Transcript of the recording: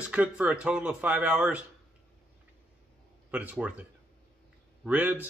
It's cooked for a total of 5 hours, but it's worth it. Ribs.